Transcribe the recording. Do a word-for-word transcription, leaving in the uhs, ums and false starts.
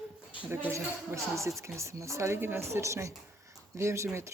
Dlatego, że właśnie z dzieckiem jestem na sali gimnastycznej. Wiem, że mnie